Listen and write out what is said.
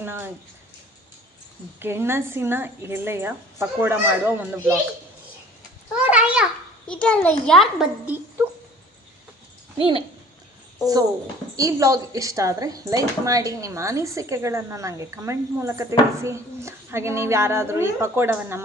ಗೆಣಸಿನ ಎಲೆಯ ಪಕೋಡ ಮಾಡುವ ಒಂದು ವ್ಲಾಗ್. ಇದೆಲ್ಲ ಯಾರು ಬಂದಿತ್ತು? ನೀನೆ. ಸೊ ಈ ವ್ಲಾಗ್ ಇಷ್ಟ ಆದರೆ ಲೈಕ್ ಮಾಡಿ, ನಿಮ್ಮ ಅನಿಸಿಕೆಗಳನ್ನು ನನಗೆ ಕಮೆಂಟ್ ಮೂಲಕ ತಿಳಿಸಿ. ಹಾಗೆ ನೀವು ಯಾರಾದರೂ ಈ ಪಕೋಡವನ್ನು.